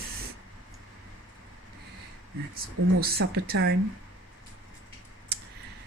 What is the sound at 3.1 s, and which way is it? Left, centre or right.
Speech, right.